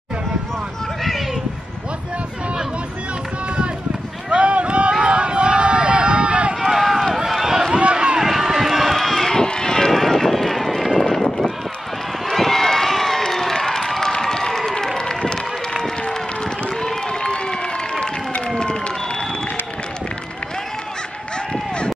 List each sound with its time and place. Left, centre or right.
4.3 s a sound: right
5.0 s run: right
6.6 s run: centre
7.7 s run: right
8.2 s run: centre
8.9 s run: centre
9.3 s run: left
9.9 s run: centre
13.2 s applause: centre
15.0 s run: left
16.0 s a sound: left